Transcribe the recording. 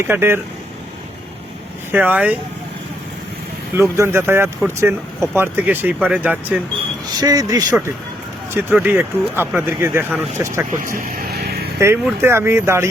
ঘাটের খেয়ায় লোকজন যাতায়াত করছেন, ওপার থেকে সেই পারে যাচ্ছেন। সেই দৃশ্যটি, চিত্রটি একটু আপনাদেরকে দেখানোর চেষ্টা করছি। এই মুহূর্তে আমি দাঁড়িয়ে।